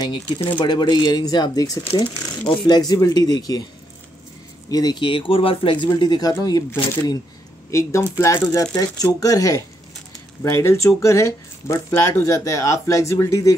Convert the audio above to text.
कितने बड़े बड़े इयरिंग्स हैं आप देख सकते हैं। और फ्लेक्सिबिलिटी देखिए, ये देखिए एक और बार फ्लेक्सिबिलिटी दिखाता हूँ, ये बेहतरीन एकदम फ्लैट हो जाता है। चोकर है, ब्राइडल चोकर है, बट फ्लैट हो जाता है। आप फ्लेक्सिबिलिटी देख।